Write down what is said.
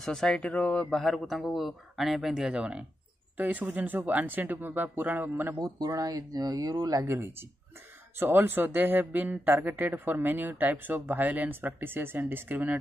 ସୋସାଇଟିର ବାହାରକୁ ତାଙ୍କୁ ଆଣିବା ପାଇଁ ଦିଆଯାଉ ନାହିଁ। ତ ଏଇସବୁ ଜିନିଷ ଆନସିଏଣ୍ଟ ବା ପୁରାଣ, ମାନେ ବହୁତ ପୁରୁଣା ଇଏରୁ ଲାଗି ରହିଛି। So also they have been targeted for many types of violence practices and discriminate.